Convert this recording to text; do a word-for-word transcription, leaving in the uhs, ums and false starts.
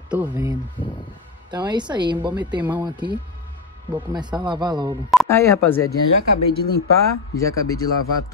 Tô vendo. Então é isso aí, vou meter mão aqui. Vou começar a lavar logo. Aí, rapaziadinha, já acabei de limpar, já acabei de lavar.